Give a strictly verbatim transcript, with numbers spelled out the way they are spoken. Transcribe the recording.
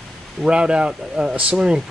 route out a, a swimming